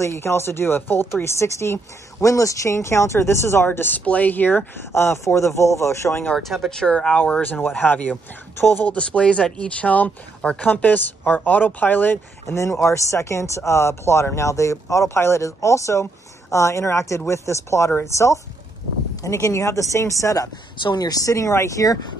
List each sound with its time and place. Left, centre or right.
0.0 s speech: left
3.6 s speech: left
6.3 s speech: centre; by 8.8 s left
8.8 s speech: centre
12.4 s speech: left
20.9 s speech: left